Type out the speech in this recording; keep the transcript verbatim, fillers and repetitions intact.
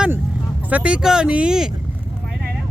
สติกเกอร์นี้